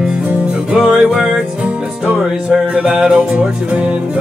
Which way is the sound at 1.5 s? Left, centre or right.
Right.